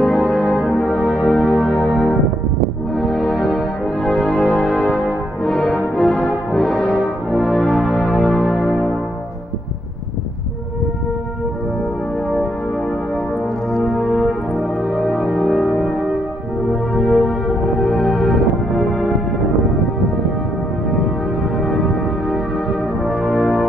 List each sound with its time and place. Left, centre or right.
0.5 s brass instrument: centre
0.7 s music: centre
6.5 s brass instrument: centre
7.2 s music: centre
13.7 s music: centre
21.5 s music: centre